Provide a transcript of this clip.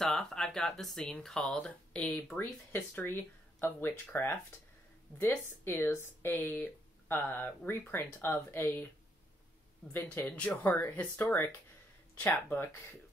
Off, I've got this zine called A Brief History of Witchcraft. This is a reprint of a vintage or historic chapbook.